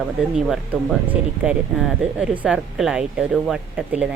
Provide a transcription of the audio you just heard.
അത് നിവർത്തുമ്പോൾ ശരിക്കും അത് ഒരു സർക്കിളായിട്ട് ഒരു വട്ടത്തിൽ.